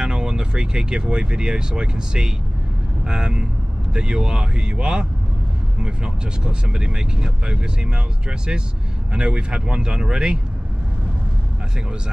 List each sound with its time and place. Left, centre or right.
0.0 s speech: centre